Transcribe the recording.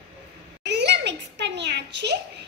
நல்லா மிக்ஸ் பண்ணியாச்சு.